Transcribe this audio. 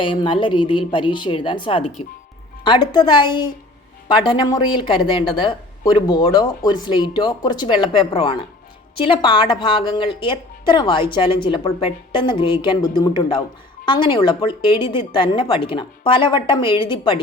നല്ല രീതിയിൽ പരീക്ഷ എഴുതാൻ സാധിക്കും. അടുത്തതായി പഠനമുറിയിൽ കരുതേണ്ടത് ഒരു ബോർഡോ ഒരു സ്ലേറ്റോ കുറച്ച് വെള്ളപ്പേപ്പറോ ആണ്. ചില പാഠഭാഗങ്ങൾ എത്ര വായിച്ചാലും ചിലപ്പോൾ പെട്ടെന്ന് ഗ്രഹിക്കാൻ ബുദ്ധിമുട്ടുണ്ടാവും. അങ്ങനെയുള്ളപ്പോൾ എഴുതി തന്നെ പഠിക്കണം. പലവട്ടം എഴുതി.